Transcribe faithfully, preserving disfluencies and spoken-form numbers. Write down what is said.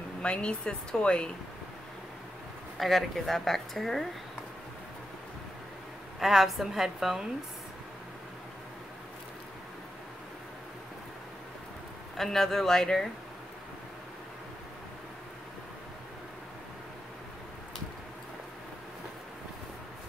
My niece's toy. I gotta give that back to her. I have some headphones. Another lighter.